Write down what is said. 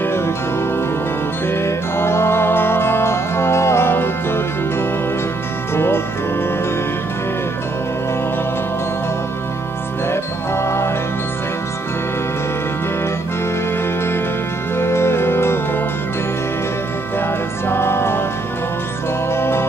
Gudi alt títt lív og tíni orð. Slepp heimsins gleði nú, hon vil tær sang og sorg.